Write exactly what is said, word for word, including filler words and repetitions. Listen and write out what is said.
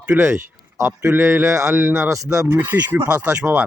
Abdülhey. Abdülhey ile Halil'in arasında müthiş bir paslaşma var.